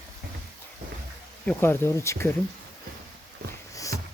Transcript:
Yukarı doğru çıkıyorum.